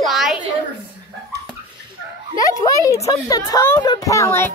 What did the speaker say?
Light. That's where you took the toad repellent.